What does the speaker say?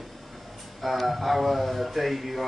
Our debut